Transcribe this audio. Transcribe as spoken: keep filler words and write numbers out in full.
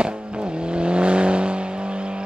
(no speech)